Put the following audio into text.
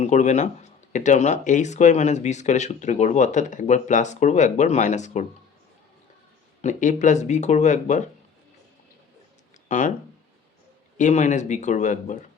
করবে না। এটা আমরা এ square minus B স্কোয়ারের সূত্রে করবো, অর্থাৎ একবার প্লাস করব, একবার মাইনাস করব, মানে এ প্লাস বি করবো একবার আর এ মাইনাস বি করবো একবার।